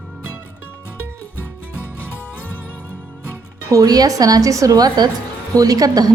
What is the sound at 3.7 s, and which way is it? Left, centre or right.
A woman's voice, right.